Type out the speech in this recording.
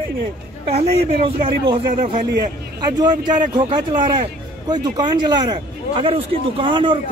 पहले ही बेरोजगारी बहुत ज्यादा फैली है। अब जो बेचारे खोखा चला रहा है, कोई दुकान चला रहा है, अगर उसकी दुकान और।